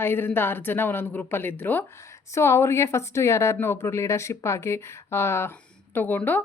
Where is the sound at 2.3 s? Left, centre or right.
Left.